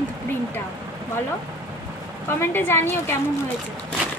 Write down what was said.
প্রিন্টটা, বলো কমেন্টে জানিও কেমন হয়েছে।